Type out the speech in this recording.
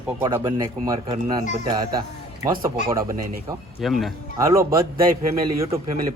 પકોડા બનાવી કુમાર ઘરના ને બધા હતા, મસ્ત પકોડા બનાવી નાખ્યો. એમને. હાલો બધાય family, YouTube family.